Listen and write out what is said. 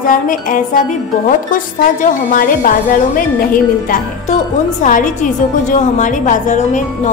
बाजार में ऐसा भी बहुत कुछ था जो हमारे बाजारों में नहीं मिलता है। तो उन सारी चीज़ों को जो हमारे बाजारों में।